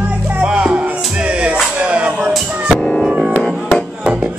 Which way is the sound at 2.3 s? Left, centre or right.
Centre.